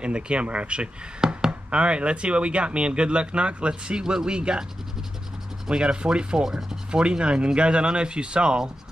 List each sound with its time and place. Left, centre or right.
0.0 s speech: right
5.7 s speech: right